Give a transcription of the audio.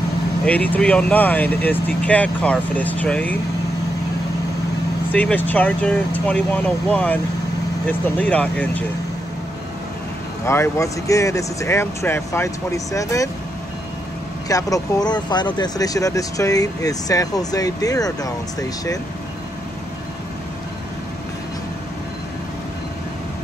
8309 is the cat car for this train. Siemens Charger 2101 is the leadout engine. All right, once again, this is Amtrak 527, Capitol Corridor. Final destination of this train is San Jose Diridon Station.